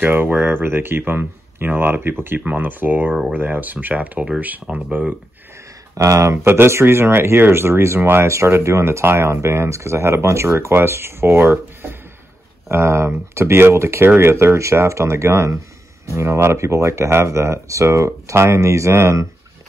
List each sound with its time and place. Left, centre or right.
0.0 s speech: right
4.6 s speech: centre
6.0 s speech: right
6.3 s speech: right
8.3 s speech: right
9.0 s speech: right
10.7 s speech: right
12.6 s speech: right
14.0 s speech: right
14.3 s speech: right
16.2 s speech: right